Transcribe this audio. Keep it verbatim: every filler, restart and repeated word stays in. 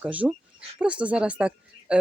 Покажу. Просто зараз так.